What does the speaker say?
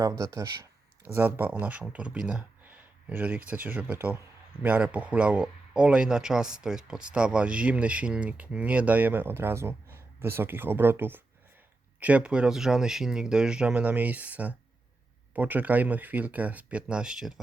Naprawdę też zadba o naszą turbinę. Jeżeli chcecie, żeby to w miarę pohulało, olej na czas, to jest podstawa. Zimny silnik, nie dajemy od razu wysokich obrotów. Ciepły, rozgrzany silnik, dojeżdżamy na miejsce. Poczekajmy chwilkę, z 15.